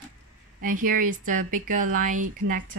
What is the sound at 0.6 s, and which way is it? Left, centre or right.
A woman's voice, right.